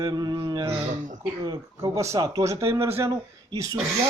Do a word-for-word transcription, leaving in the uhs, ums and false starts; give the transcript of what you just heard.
м, е, Ку- е, Ковбаса теж таємно розглянув. І суддя.